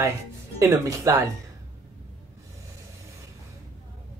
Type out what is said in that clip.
Inemihlali.